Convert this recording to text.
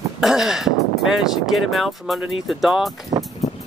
Managed to get him out from underneath the dock.